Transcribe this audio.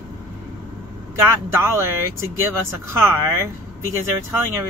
Got Dollar to give us a car because they were telling everybody.